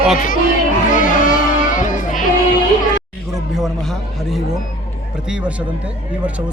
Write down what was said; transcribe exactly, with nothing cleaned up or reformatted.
Okay. Shri ಗುರುಭ್ಯೋ ನಮಃ. ಹರಿ ಓಂ. ಪ್ರತಿ ವರ್ಷದಂತೆ ಈ ವರ್ಷವೂ.